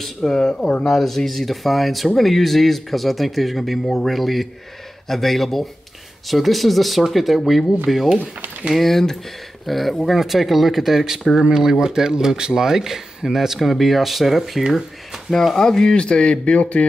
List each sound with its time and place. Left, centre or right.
0.0 s speech: centre
0.8 s speech: centre
14.7 s a sound: centre
15.5 s speech: centre; by 16.8 s left